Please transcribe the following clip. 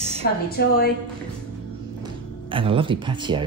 Cuddly toy. And a lovely patio.